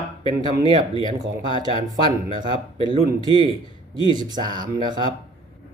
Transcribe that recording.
เป็นทำเนียบเหรียญของพระอาจารย์ฟั่นนะครับ เป็นรุ่นที่ 23 นะครับ